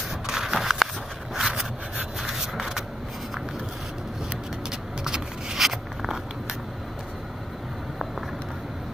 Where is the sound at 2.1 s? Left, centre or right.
Centre.